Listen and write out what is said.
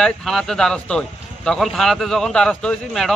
থানাতে দ্বারস্থ হই। তখন থানাতে যখন দ্বারস্থ হয়েছি, ম্যাডাম।